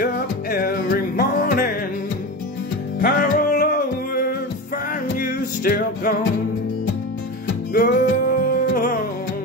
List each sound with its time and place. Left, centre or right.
0.0 s music: left
3.0 s music: left
7.7 s music: left